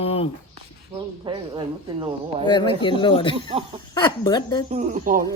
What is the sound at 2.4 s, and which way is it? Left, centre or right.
Speech, centre.